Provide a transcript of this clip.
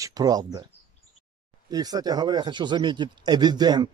Правда. И, кстати говоря, хочу заметить эвидентный.